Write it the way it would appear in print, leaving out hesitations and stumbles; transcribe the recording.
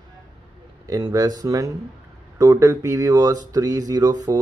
Investment total PV was 304.